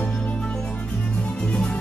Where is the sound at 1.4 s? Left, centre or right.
Centre.